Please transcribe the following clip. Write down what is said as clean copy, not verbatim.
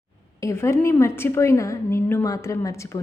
ఎవరిని మర్చిపోయినా నిన్ను మాత్రం మర్చిపోను.